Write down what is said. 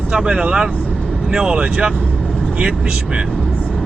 Tabelalar ne olacak? 70 mi?